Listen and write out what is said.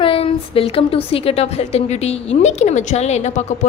Friends, welcome to Secret of Health and Beauty. இன்றைக்கி நம்ம சேனலில் என்ன பார்க்க போகிறோம்?